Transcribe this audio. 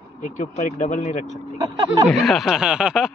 एक के ऊपर एक डबल नहीं रख सकते क्या?